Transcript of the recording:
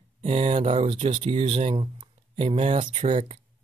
And I was just using a math trick.